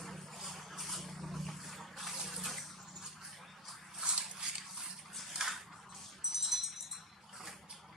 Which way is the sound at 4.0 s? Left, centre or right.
Right.